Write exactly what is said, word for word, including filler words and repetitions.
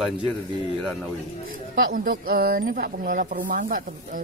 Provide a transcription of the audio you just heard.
Banjir di Ranau ini. Pak, untuk uh, ini Pak, pengelola perumahan Pak, ter,